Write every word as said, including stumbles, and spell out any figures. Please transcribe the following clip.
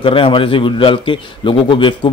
कर रहे हैं, हमारे से वीडियो डाल के लोगों को बेवकूफ़।